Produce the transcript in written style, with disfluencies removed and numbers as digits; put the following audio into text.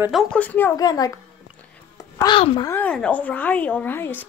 Don't cuss me out again, like, ah, man, alright, it's